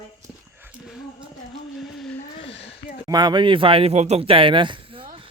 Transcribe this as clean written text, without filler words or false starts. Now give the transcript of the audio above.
อยู่ห้องแต่ห้องนี้ไม่มีม่าน มาไม่มีไฟนี่ผมตกใจนะ เหรอ?